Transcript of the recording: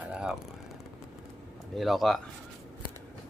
นะครับ อันนี้เราก็